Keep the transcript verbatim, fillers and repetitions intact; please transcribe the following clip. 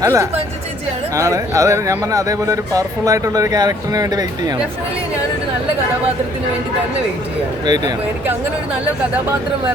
അല്ല. മഞ്ജു ചേച്ചിയാണ്. ആണ്, അതായത് ഞാൻ പറഞ്ഞ അതേപോലെ ഒരു പവർഫുൾ ആയിട്ടുള്ള ഒരു ക്യാരക്ടറിന് വേണ്ടി വെയിറ്റ് ചെയ്യണം. ഡെഫിനറ്റ്ലി ഞാനൊരു നല്ല കഥാപാത്രത്തിന് വേണ്ടി തന്നെ വെയിറ്റ് ചെയ്യാണ്. വെയിറ്റ് ചെയ്യണം. അപ്പൊ എനിക്ക് അങ്ങനെ ഒരു നല്ല കഥാപാത്രം.